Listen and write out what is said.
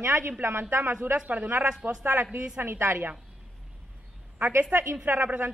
I implementar mesures per donar resposta a la crisi sanitària. Aquesta infrarrepresentació.